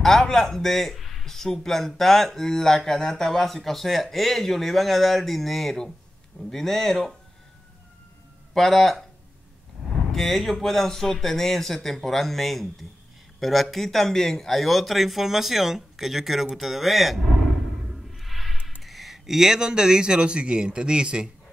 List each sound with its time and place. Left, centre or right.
0.0 s a man's voice: centre
8.5 s a man's voice: centre
10.1 s a man's voice: centre
17.9 s music: centre
18.8 s a man's voice: centre